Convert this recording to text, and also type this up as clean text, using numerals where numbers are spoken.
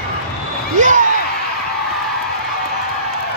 Yeah!